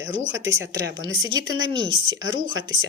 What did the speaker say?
Рухатися треба, не сидіти на місці, а рухатися.